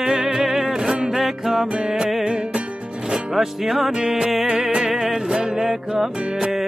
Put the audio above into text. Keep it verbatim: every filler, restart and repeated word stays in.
Rindekame, raştiyane lelekame.